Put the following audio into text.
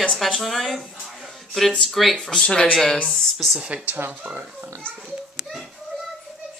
A spatula knife, but it's great for I'm sure there's a spreading. Specific term for it, honestly.